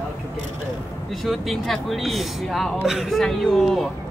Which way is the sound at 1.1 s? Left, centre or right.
Centre.